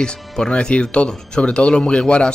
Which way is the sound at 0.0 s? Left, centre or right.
Centre.